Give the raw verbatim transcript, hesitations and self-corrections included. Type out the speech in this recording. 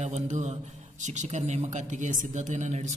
ಒಂದು ಶಿಕ್ಷಕರ ನೇಮಕಾತಿಗೆ ಸಿದ್ಧತೆಯನ್ನು ನಡೆಸಿ.